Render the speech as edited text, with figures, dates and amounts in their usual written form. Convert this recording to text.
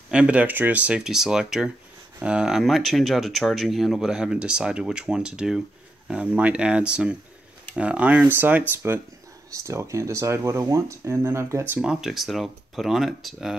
Ambidextrous safety selector. I might change out a charging handle, but I haven't decided which one to do. Might add some iron sights, but still can't decide what I want. And then I've got some optics that I'll put on it.